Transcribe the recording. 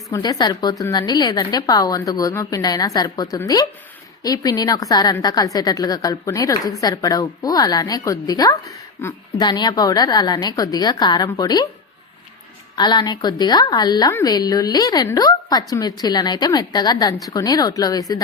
తీసుకుంటే సరిపోతుందండి, లేదంటే పావు వంతు గోధుమ పిండి అయినా సరిపోతుంది. ఈ పిండిని ఒకసారి అంతా కలిసేటట్లుగా కలుపుకుని రుచికి సరిపడా ఉప్పు, అలానే కొద్దిగా ధనియా పౌడర్, అలానే కొద్దిగా కారం పొడి, అలానే కొద్దిగా అల్లం వెల్లుల్లి, 2 పచ్చిమిర్చీలను అయితే మెత్తగా దంచుకుని రోట్లో వేసి.